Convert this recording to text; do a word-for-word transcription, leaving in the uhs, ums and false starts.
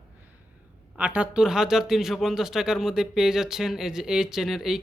আটাত্তর হাজার তিনশো পঞ্চাশ টাকার মধ্যে পেয়ে যাচ্ছেন এই যে এই চেনের এই।